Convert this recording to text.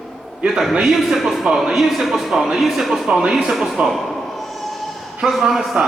І так, наївся, поспав, наївся, поспав, наївся, поспав, наївся, поспав. Що з вами стане?